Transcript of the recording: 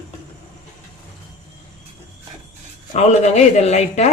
அவ்வளோதாங்க. இதை லைட்டாக